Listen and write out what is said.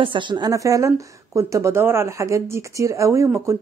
بس عشان أنا فعلا كنت بدور على الحاجات دي كتير قوي وما كنت.